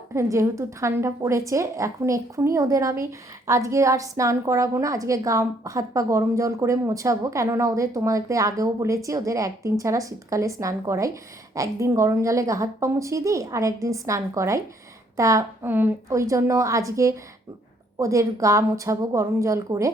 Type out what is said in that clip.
যেহেতু ঠান্ডা পড়েছে এখন এক্ষুনি ওদের আমি আজকে আর স্নান করাবো না, আজকে গা হাত পা গরম জল করে মোছাবো। কেননা ওদের তোমাদের আগেও বলেছি ওদের একদিন ছাড়া শীতকালে স্নান করাই, একদিন গরম জলে গা হাত পা মুছিয়ে দিই আর একদিন স্নান করাই। তা ওই জন্য আজকে ওদের গা মোছাবো গরম জল করে।